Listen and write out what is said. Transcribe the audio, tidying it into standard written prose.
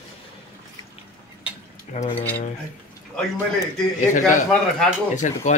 अघि मैले त्यो एक गाँस मात्र खाएको। यसरी त।